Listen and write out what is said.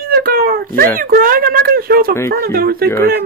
Visa card. Yeah. Thank you, Greg. I'm not going to show the front of those. They could have.